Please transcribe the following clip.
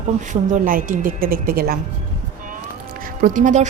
সুন্দর লাইটিং দেখতে দেখতে গেলাম। প্রতিমা।